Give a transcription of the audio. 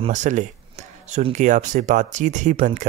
मसले सुन के आपसे बातचीत ही बंद कर।